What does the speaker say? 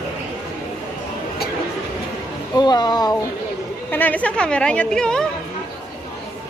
Wow. Kanami sa camera niya, tiyo.